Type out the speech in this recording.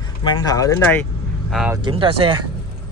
Mang thợ đến đây kiểm tra xe.